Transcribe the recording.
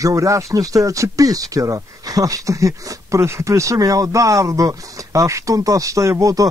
Žiauresnis tai atsipysk yra. Aš tai prisiminiau dar du. Aštuntas tai būtų.